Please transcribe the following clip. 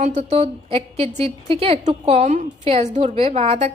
অন্তত 1 কেজির থেকে একটু কম পেঁয়াজ ধরবে বা আধা।